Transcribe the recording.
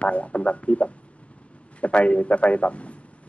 ไปอะสำหรับที่แบบ จะไปแบบ